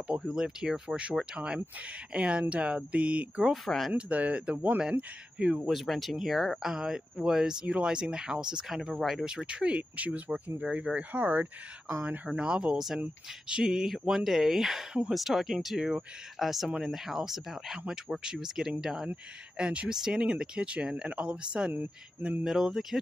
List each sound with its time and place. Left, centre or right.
0.3 s speech: centre
3.6 s speech: centre
3.9 s speech: right
5.6 s speech: centre
9.5 s speech: right
11.1 s speech: right
12.3 s speech: centre
12.7 s speech: centre
19.5 s speech: right
22.4 s speech: centre